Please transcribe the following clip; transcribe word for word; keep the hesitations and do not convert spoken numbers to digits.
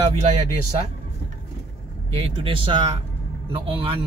Wilayah desa, yaitu Desa Noongan.